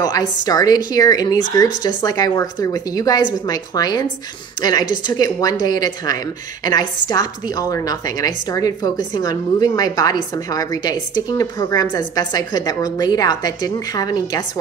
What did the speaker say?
I started here in these groups just like I work through with you guys, with my clients, and I just took it one day at a time, and I stopped the all or nothing, and I started focusing on moving my body somehow every day, sticking to programs as best I could that were laid out, that didn't have any guesswork.